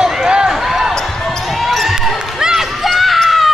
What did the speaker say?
Let's go!